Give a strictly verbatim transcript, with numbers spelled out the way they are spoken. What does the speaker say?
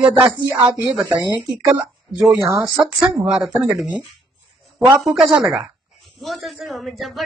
दास जी, आप ये बताएं कि कल जो यहाँ सत्संग हुआ रतनगढ़ में, वो आपको कैसा लगा? वो सत्संग हमें जबर।